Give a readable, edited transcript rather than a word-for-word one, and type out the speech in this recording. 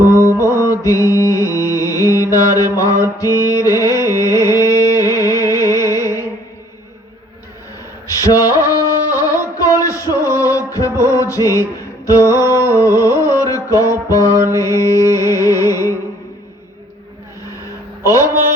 মদিনার মাটি রে, সকল সুখ বুঝি তোর কপালে। ও।